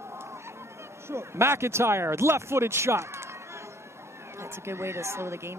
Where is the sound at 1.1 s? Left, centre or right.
Right.